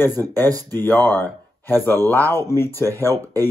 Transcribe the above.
As an SDR has allowed me to help a